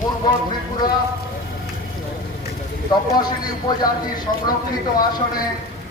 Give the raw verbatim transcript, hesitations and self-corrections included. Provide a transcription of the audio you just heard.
পূর্ব ত্রিপুরা তপশিলি উপজাতি সংরক্ষিত আসনে।